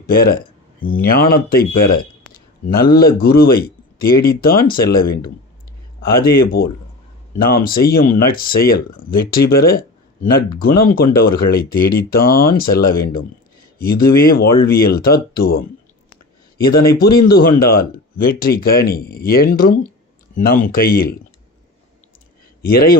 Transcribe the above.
பெற, ஞானத்தை பெற நல்ல குருவை தேடித்தான் செல்ல வேண்டும். அதேபோல் நாம் செய்யும் நற்செயல் வெற்றி பெற நற்குணம் கொண்டவர்களை தேடித்தான் செல்ல வேண்டும். இதுவே வாழ்வியல் தத்துவம். இதனை புரிந்து கொண்டால் வெற்றி கனி என்றும் நம் கையில். இறை.